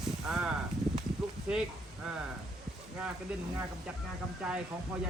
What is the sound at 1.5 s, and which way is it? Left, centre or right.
Speech, centre.